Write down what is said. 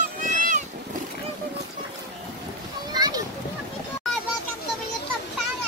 Welcome to my YouTube channel.